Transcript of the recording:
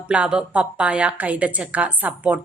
പ്ലാവ്, പപ്പായ, കൈതച്ചക്ക, സപ്പോട്ട.